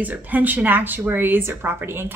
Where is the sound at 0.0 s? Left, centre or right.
Right.